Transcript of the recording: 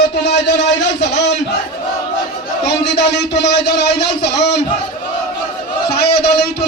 তোমায় জানাই লাল সালাম। তমজিদ আলী তোমায় জানাই লাল সালাম। শাহেদ আলী।